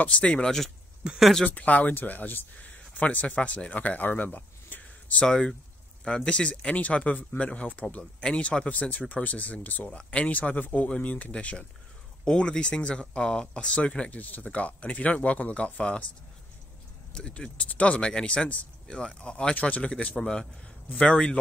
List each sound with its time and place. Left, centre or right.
0.0 s speech: centre
5.2 s speech: centre
17.1 s speech: centre